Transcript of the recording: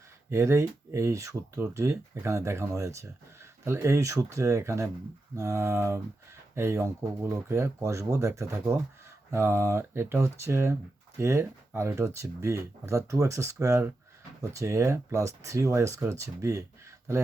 এরই এই সূত্রটি এখানে দেখানো হয়েছে। তাহলে এই সূত্রে এখানে এই অঙ্কগুলোকে কষবো, দেখতে থাকো। এটা হচ্ছে এ আর এটা হচ্ছে বি, অর্থাৎ 2x² হচ্ছে এ plus 3y² হচ্ছে বি। তাহলে।